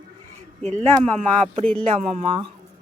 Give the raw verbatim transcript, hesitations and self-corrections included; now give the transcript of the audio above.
இல்லை அம்மாம்மா, அப்படி இல்லை அம்மாம்மா.